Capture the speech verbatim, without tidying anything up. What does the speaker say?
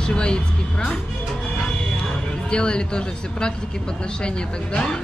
Шиваитский храм. Сделали тоже все практики, подношения и так далее.